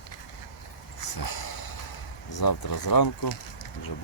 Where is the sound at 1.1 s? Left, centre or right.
Left.